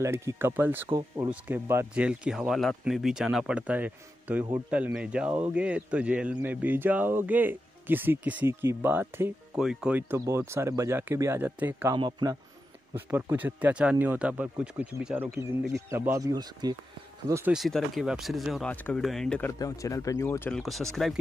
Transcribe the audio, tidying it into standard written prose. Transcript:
लड़की कपल्स को, और उसके बाद जेल की हवालात में भी जाना पड़ता है। तो होटल में जाओगे तो जेल में भी जाओगे, किसी किसी की बात है, कोई कोई तो बहुत सारे बजा के भी आ जाते हैं काम अपना, उस पर कुछ अत्याचार नहीं होता, पर कुछ कुछ बेचारों की ज़िंदगी तबाह भी हो सकती है। तो दोस्तों इसी तरह की वेब सीरीज़ है और आज का वीडियो एंड करते हैं। चैनल पर न्यू हो चैनल को सब्सक्राइब।